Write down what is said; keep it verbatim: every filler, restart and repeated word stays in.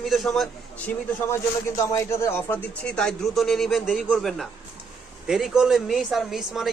সীমিত সময় সীমিত সময়ের জন্য কিন্তু আমরা এটাতে অফার দিচ্ছি, তাই দ্রুত নিয়ে নেবেন, দেরি করবেন না। দেরি করলে মিস, আর মিস মানে।